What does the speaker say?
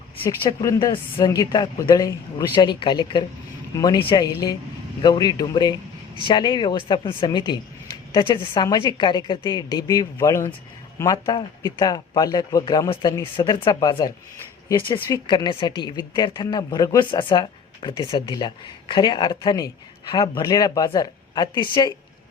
शिक्षकवृंद संगीता कुदळे, वृषाली कालेकर, मनीषा इले, गौरी डुंबरे, शालेय व्यवस्थापन समिती तसेच सामाजिक कार्यकर्ते DB Walunj, माता पिता, पालक व ग्रामस्थांनी सदरचा बाजार यशस्वी करण्यासाठी विद्यार्थ्यांना भरघोस असा प्रतिसाद दिला. खऱ्या अर्थाने हा भरलेला बाजार अतिशय.